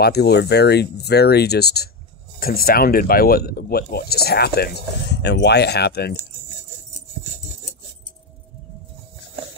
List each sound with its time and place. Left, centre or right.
0.0 s speech: left